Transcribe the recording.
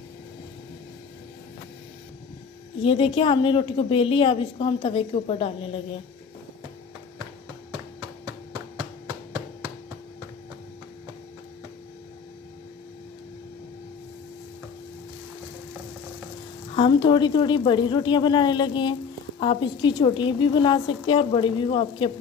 ये देखिए हमने रोटी को बेल लिया, अब इसको हम तवे के ऊपर डालने लगे हैं। हम थोड़ी थोड़ी बड़ी रोटियां बनाने लगे हैं, आप इसकी छोटी भी बना सकते हैं और बड़ी भी, वो आपके।